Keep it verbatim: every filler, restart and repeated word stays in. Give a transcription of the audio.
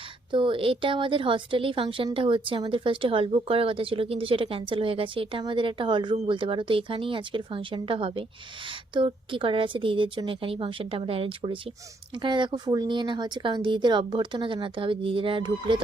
তো এটা আমাদের হস্টেলেই ফাংশনটা হচ্ছে। আমাদের ফার্স্টে হল বুক করার কথা ছিল, কিন্তু সেটা ক্যান্সেল হয়ে গেছে। এটা আমাদের একটা হল রুম বলতে পারো। তো এখানেই আজকের ফাংশনটা হবে। তো কী করার আছে, দিদিদের জন্য এখানেই ফাংশনটা আমরা অ্যারেঞ্জ করেছি। এখানে দেখো ফুল নিয়ে নেওয়া হচ্ছে, কারণ দিদিদের অভ্যর্থনা জানাতে হবে। দিদিরা ঢুকলে।